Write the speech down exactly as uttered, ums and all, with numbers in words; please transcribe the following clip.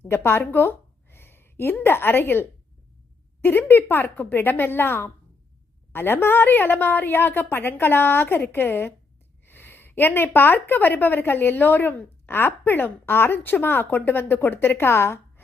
இங்க பாருங்கோ, இந்த அறையில் திரும்பி பார்க்கும் இடமெல்லாம் அலமாரி அலமாரியாக பழங்களாக இருக்கு. என்னை பார்க்க வருபவர்கள் எல்லோரும் ஆப்பிளும் ஆரஞ்சுமா கொண்டு வந்து கொடுத்திருக்கா.